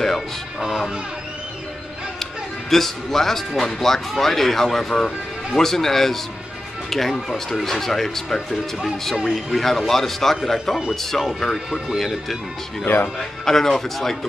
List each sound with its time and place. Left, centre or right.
2.7 s a man's voice: centre
11.5 s speech: centre
12.8 s speech: left
13.2 s speech: centre